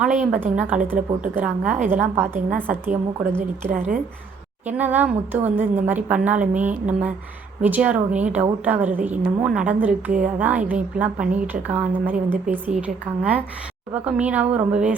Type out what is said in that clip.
மாலையும் பார்த்திங்கன்னா கழுத்தில் போட்டுக்கிறாங்க. இதெல்லாம் பார்த்திங்கன்னா சத்தியமும் குடஞ்சு நிற்கிறாரு. என்னதான் முத்து வந்து இந்த மாதிரி பண்ணாலுமே நம்ம விஜயா ரோகிணி டவுட்டாக வருது, என்னமோ நடந்திருக்கு, அதான் இவன் இப்படிலாம் பண்ணிக்கிட்டு இருக்கான் அந்த மாதிரி வந்து பேசிக்கிட்டு இருக்காங்க. ஒரு பக்கம் மீனாவும் ரொம்பவே.